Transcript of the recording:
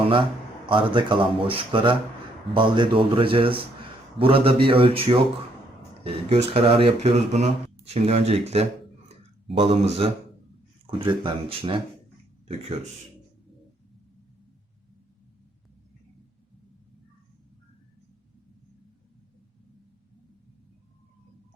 Sonra arada kalan boşluklara balle dolduracağız. Burada bir ölçü yok. Göz kararı yapıyoruz bunu. Şimdi öncelikle balımızı kudret narının içine döküyoruz.